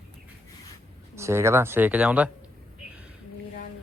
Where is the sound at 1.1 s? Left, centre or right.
Centre.